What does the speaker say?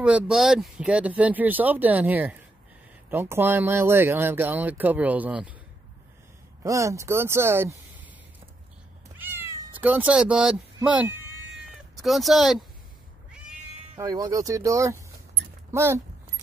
With Bud, you gotta defend for yourself down here. Don't climb my leg. I don't have coveralls on. Come on, let's go inside. Let's go inside, bud. Come on. Let's go inside. Oh, you wanna go through the door? Come on.